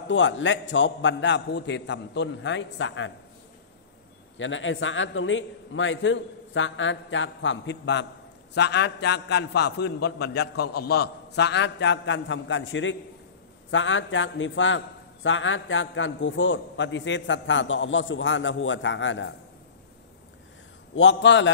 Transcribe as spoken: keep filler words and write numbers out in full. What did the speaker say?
ตัวและชอบบรรดาผู้ที่ทำตนให้สะอาด ฉะนั้นไอ้สะอาดตรงนี้หมายถึงสะอาดจากความผิดบาปสะอาดจากการฝ่าฝืนบทบัญญัติของอัลลอฮ์สะอาดจากการทำการชิริก สะอาดจากนิฟากสะอาดจากการกูฟรปฏิเสธศรัทธาต่ออัลลอฮ์ซุบฮานะฮูวะตะอาลา วะกาล